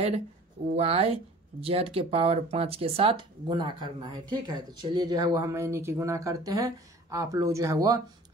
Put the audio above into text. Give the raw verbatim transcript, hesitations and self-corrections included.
Y Z के power पाँच के साथ गुना करना है, ठीक है। तो चलिए जो है वो हम यानी कि गुना करते हैं, आप लोग जो है वो।